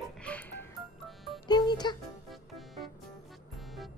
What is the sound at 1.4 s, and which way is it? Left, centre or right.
Music, centre.